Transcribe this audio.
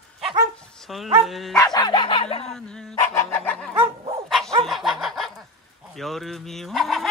설레지 않을 것이고 여름이.